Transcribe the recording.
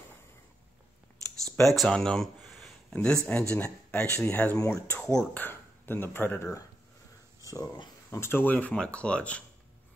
Specs on them, and this engine actually has more torque than the Predator. So I'm still waiting for my clutch.